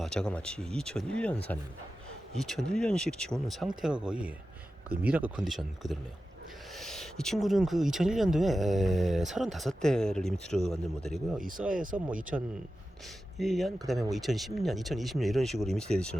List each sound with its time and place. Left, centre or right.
0.0 s speech: centre
2.4 s speech: centre
11.3 s speech: right
12.3 s speech: centre